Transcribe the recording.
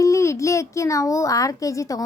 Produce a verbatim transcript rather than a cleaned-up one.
ಇಲ್ಲಿ ಇಡ್ಲಿ ಅಕ್ಕಿ ನಾವು ಆರು ಕೆ ಜಿ ತಗೊಂಡ್.